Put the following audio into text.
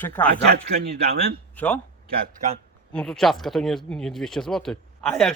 Przekazać. A ciastka nie dałem? Co? Ciastka. No to ciastka to nie 200 zł. A jak